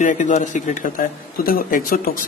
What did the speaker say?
के द्वारा सीक्रेट करता है। तो देखो एक्सोटॉक्सिन।